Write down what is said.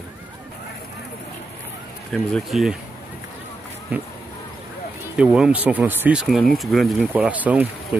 Temos aqui Eu Amo São Francisco, né? Muito grande no coração.